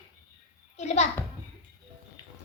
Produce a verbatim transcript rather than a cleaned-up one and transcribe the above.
ಇಲ್ಲಿ ಬಾ.